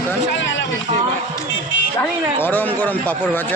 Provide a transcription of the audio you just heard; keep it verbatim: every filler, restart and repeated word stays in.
গরম গরম পাঁপড় ভাজা।